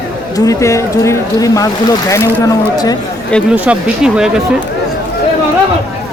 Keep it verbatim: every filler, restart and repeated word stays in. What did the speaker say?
ঝুড়িতে ঝুড়ি ঝুড়ি মাছগুলো ভ্যানে উঠানো হচ্ছে, এগুলো সব বিক্রি হয়ে গেছে।